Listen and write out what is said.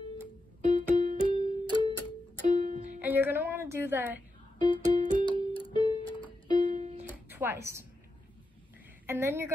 And you're gonna want to do that twice. And then you're